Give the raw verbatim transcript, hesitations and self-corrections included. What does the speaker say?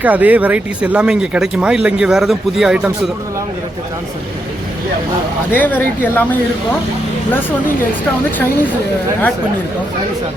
அதே வெரைட்டிஸ் எல்லாமே இங்கே கிடைக்குமா, இல்லை இங்கே வேறு எதுவும் புதிய ஐட்டம்ஸ்? கூடுதலாகவும் கிடைக்க சான்ஸ் இருக்குது. அதே வெரைட்டி எல்லாமே இருக்கும். ப்ளஸ் வந்து இங்கே எக்ஸ்ட்ரா வந்து சைனீஸ் ஆட் பண்ணியிருக்கோம். சைனீஸ்.